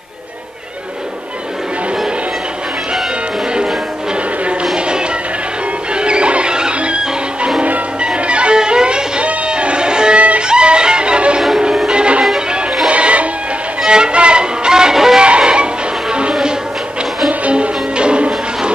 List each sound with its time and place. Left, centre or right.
4.7 s music: right
10.1 s music: right
10.4 s music: right
13.8 s music: right
15.1 s music: right